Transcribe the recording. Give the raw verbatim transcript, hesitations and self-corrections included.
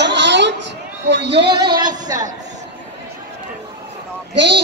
Out for your assets. They